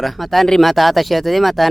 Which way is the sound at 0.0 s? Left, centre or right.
Centre.